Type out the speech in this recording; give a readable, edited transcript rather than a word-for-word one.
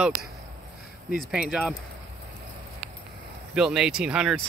Needs a paint job. Built in the 1800s.